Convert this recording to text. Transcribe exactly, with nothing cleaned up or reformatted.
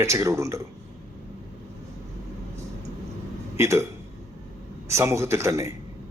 പ്രേക്ഷകരോടുണ്ട്. ഇത് സമൂഹത്തിൽ തന്നെ.